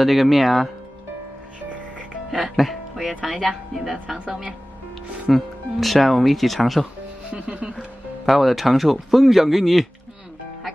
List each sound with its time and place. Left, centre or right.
0.0 s speech: centre
2.5 s a woman's voice: centre
5.3 s speech: centre
7.3 s speech: right
8.3 s speech: centre